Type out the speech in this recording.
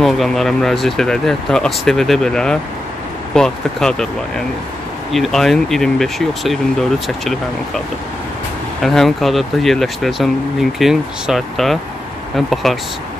Orqanlara müraciət elədi. Hətta ASTV-də belə bu haqda kadr var. Yəni ayın 25-i yoxsa 24-ü çəkilib həmin kadr. Yəni həmin kadrda yerləşdirəcəm linkin saytda. Yəni baxarsınız.